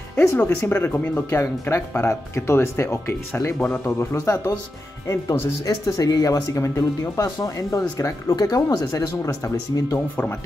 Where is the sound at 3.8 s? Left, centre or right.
Left.